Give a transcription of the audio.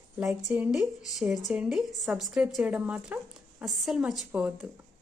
Like చేయండి, share చేయండి, subscribe చేయడం మాత్రం అస్సలు మర్చిపోవద్దు.